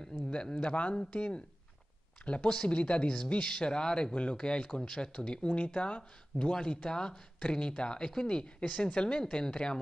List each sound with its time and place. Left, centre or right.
0.0 s speech: left